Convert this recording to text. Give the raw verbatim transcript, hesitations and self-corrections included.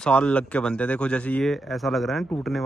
साल लग के बनते हैं। देखो जैसे ये ऐसा लग रहा है ना टूटने।